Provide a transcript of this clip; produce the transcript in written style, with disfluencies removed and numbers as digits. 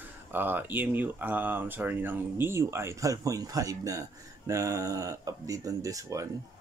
EMU, sorry, ng MIUI 12.5 na update on this one.